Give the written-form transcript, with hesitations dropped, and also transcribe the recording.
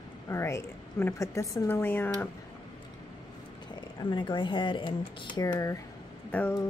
All right, I'm gonna put this in the lamp. Okay, I'm gonna go ahead and cure those.